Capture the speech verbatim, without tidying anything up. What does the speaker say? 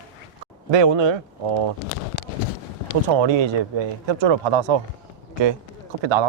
네, 오늘 어, 도청 어린이집의 협조를 받아서 이렇게 커피 나눠.